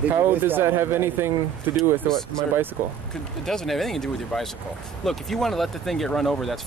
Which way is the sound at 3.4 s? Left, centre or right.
Centre.